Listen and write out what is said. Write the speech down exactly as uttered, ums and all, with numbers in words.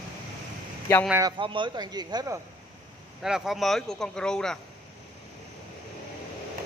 Dòng này là form mới toàn diện hết rồi. Đây là form mới của con Cruze nè.